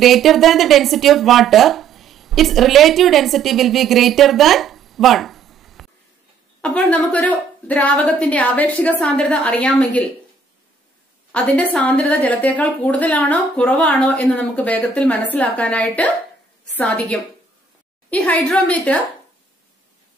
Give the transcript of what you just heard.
Greater than the density of water, its relative density will be greater than 1. അപ്പോൾ നമുക്കൊരു ദ്രാവകത്തിന്റെ ആപേക്ഷിക സാന്ദ്രത അറിയാമെങ്കിൽ അതിന്റെ സാന്ദ്രത ജലത്തേക്കാൾ കൂടുതലാണോ കുറവാണോ എന്ന് നമുക്ക് വേഗത്തിൽ മനസ്സിലാക്കാനായിട്ട് സാധിക്കും. ഈ ഹൈഡ്രോമീറ്റർ.